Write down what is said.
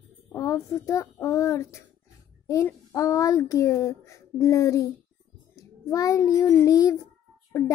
Of the earth in all glory, while you live.